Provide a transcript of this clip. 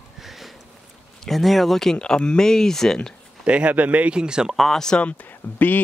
And they are looking amazing. They have been making some awesome bee